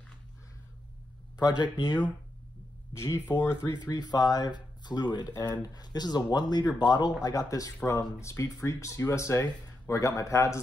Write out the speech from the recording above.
Project Mu G4335 fluid, and this is a 1 liter bottle. I got this from Speed Freaks USA, where I got my pads.